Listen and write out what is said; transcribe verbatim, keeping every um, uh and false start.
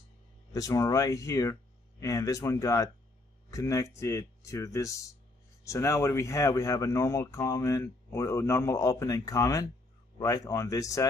This one right here, and this one got connected to this. So now what do we have? We have a normal common or, or normal open and common, right, on this side.